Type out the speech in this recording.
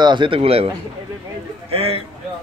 Siete culebras.